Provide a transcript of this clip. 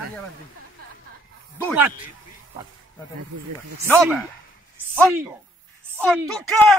2, 4, 9, 8, 8.